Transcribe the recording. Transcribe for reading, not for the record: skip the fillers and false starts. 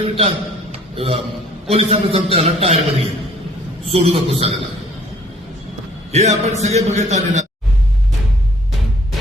पोलिसांना सांगतो, याला टायरमध्ये घे, सोडू नको सांगायला. हे आपण सगळे बघत आलेलं.